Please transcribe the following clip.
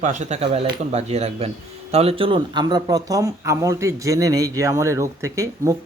পাশে থাকা bell icon বাজিয়ে রাখবেন। তাহলে চলুন আমরা প্রথম আমলটি জেনে নেই, যে আমলে রোগ থেকে মুক্তি।